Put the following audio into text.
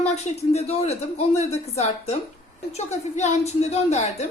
Parmak şeklinde doğradım. Onları da kızarttım. Çok hafif yağın içinde döndürdüm.